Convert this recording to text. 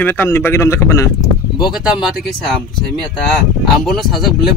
Tamni bagwi romjakha bono? Bo khe tam mate khe sa ang saimaya ta. Ang bono sajak bole.